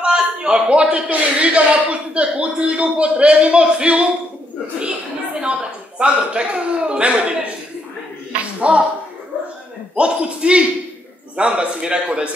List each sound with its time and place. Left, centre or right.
0.0 s a man's voice: centre
8.5 s speech: right
9.9 s a man's voice: right